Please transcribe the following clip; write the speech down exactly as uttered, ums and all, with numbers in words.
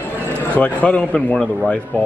So I cut open one of the rice balls.